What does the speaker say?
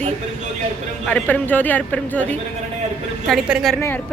அருட்பெரும் ஜோதி, அருட்பெரும் ஜோதி, அருட்பெரும் ஜோதி, தனிப்பெருங்கருணை.